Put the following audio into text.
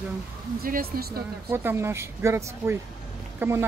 Интересно, что там. Вот там наш городской коммунальный.